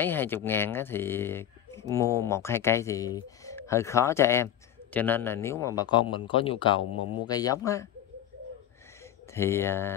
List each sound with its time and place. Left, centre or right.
0.0 s a man's voice: centre
6.8 s speech: left
7.2 s a man's voice: centre
9.3 s speech: centre